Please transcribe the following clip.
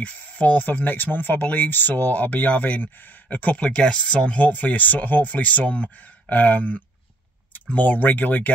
4th of next month, I believe. So I'll be having a couple of guests on, hopefully some more regular